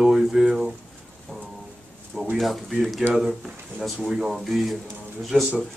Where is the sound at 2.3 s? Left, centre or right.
Centre.